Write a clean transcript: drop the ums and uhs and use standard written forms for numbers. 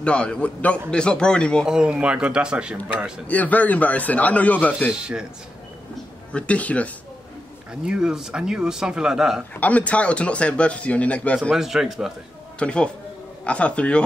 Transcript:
No, don't. It's not bro anymore. Oh my god, that's actually embarrassing. Yeah, very embarrassing. I know your birthday. Shit. Ridiculous. I knew it was something like that. I'm entitled to not say birthday to you on your next birthday. So when's Drake's birthday? 24th. That's how 3 you.